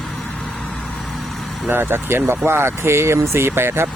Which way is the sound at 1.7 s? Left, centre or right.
Right.